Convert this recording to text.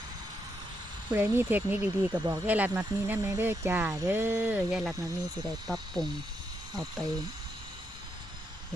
ผู้ใดมีเทคนิคดีๆก็บอกยายรัดมัดหมี่นำแหน่เด้อจ้าเด้อยายรัดมัดหมี่สิได้ปรับปรุงเอาไป